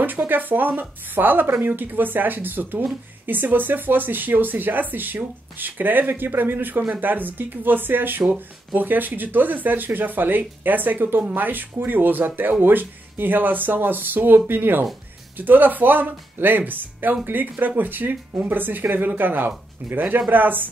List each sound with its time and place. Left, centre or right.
0.3 s speech: right